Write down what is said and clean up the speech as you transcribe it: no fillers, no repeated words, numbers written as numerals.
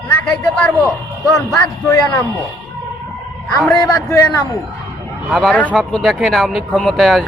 না খাইতে পারবো, তখন বাধ্য হইয়া নামবো, আমরাই বাধ্য হইয়া নামবো। আবারও স্বপ্ন দেখেন আওয়ামী লীগ ক্ষমতায় আসবে।